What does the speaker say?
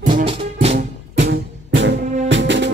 (no speech)